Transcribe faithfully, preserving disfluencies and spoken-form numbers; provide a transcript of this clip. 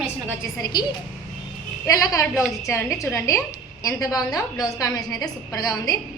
కాంబినేషన్కి వచ్చేసరికి yellow colour blouse ఇచ్చారండి. చూడండి ఎంత బాగుందో. బ్లౌజ్ కాంబినేషన్ అయితే సూపర్గా ఉంది.